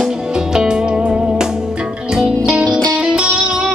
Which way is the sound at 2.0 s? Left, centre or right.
Centre.